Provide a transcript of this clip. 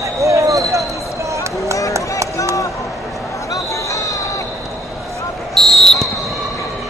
4, 4, 2.